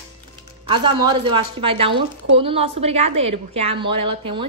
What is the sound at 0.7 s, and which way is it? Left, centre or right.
A woman's voice, centre.